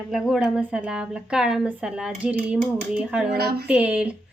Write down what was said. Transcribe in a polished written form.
आपला गोडा मसाला, आपला काळा मसाला, जिरी, मोहरी, हळद, तेल.